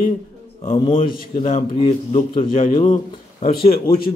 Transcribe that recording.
Можете к нам приехать, доктор Джалилов. Вообще очень.